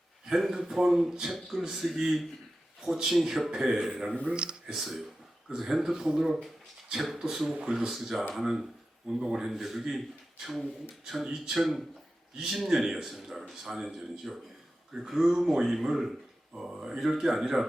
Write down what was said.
핸드폰 책글쓰기 코칭 협회라는 걸 했어요. 그래서 핸드폰으로 책도 쓰고 글도 쓰자 하는 운동을 했는데 그게 2020년이었습니다. 4년 전이죠. 그 모임을 이럴 게 아니라.